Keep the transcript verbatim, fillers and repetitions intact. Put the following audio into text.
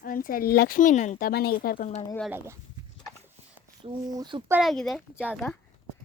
ಒಂದ್ಸಲ ಲಕ್ಷ್ಮೀನಂತ ಮನೆಗೆ ಕರ್ಕೊಂಡು ಬಂದಿದ್ದು ಒಳಗೆ. ಸೂ ಸೂಪರಾಗಿದೆ ಜಾಗ.